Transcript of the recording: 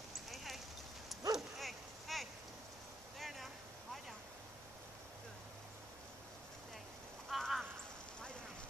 Hey, hey. Hey, hey. There now. Lie down. Good. Stay. Lie down.